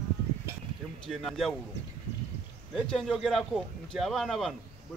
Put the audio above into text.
MTN njawulo. Naye kyenjogerako nti abaana bano.